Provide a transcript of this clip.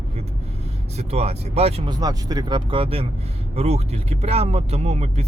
Від ситуації. Бачимо знак 4.1, рух тільки прямо, тому ми під